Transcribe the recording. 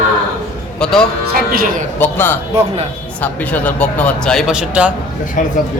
কত? 26,000। বকনা? বকনা। 26,000 বকনা বাচ্চা। এই পাশেরটা? 26.5।